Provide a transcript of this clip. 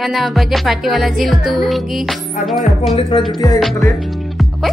ᱚᱱᱟ birthday party ᱣᱟᱞᱟ ᱡᱤᱞ ᱩᱛᱩ ᱜᱮ᱾ ᱟᱨ ᱱᱚᱜᱼᱚᱭ ᱦᱚᱯᱚᱱ ᱞᱤ ᱛᱷᱚᱲᱟ ᱡᱩᱴᱤ ᱟᱭ ᱠᱟᱱ ᱛᱟᱞᱮᱭᱟ᱾ ᱚᱠᱚᱭ?